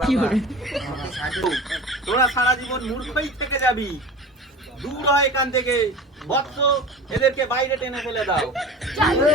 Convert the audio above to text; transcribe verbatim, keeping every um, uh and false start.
তোরা সারা জীবন মূর্খই থেকে যাবি। দূর হয় এখান থেকে। বৎস, এদেরকে বাইরে টেনে ফেলে দাও।